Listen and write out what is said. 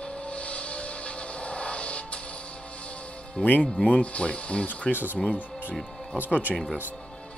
Winged Moonplate. Increases move speed. Let's go Chain Vest.